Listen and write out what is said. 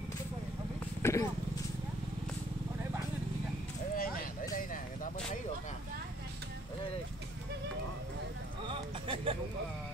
Để đây nè, người ta mới thấy được nè. Để đây đi.